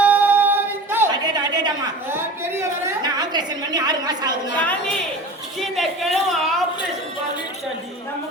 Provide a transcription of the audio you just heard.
அதேதான் அதேதாம்மா. பெரியவரே. நான் ஆபரேஷன் பண்ணி 6 மாசம் ஆகுதுமா. சாமி, இந்த கிழவன் ஆபரேஷன் பண்ணிட்டாண்டி. நம்ம.